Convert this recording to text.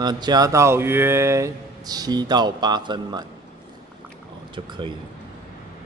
那加到约7到8分满，就可以了。